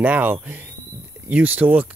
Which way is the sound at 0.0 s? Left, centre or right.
Right.